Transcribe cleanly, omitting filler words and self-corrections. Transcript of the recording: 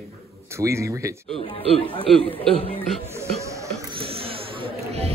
Tweezy Rich. Ooh, ooh, ooh, ooh.